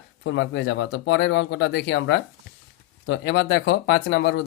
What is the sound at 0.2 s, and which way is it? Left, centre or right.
Speech, left.